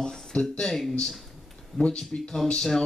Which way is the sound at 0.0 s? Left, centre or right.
Left.